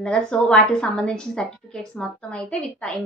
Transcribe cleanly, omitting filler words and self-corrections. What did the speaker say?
కదా. సో వాటికి సంబంధించిన సర్టిఫికేట్స్ మొత్తం అయితే విత్.